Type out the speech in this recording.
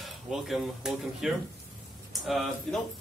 Welcome, welcome here. You know,